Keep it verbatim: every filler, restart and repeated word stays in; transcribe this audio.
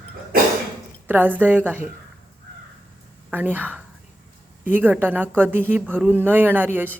त्रासदायक आहे आणि ही घटना कधीही भरून न येणारी अशी.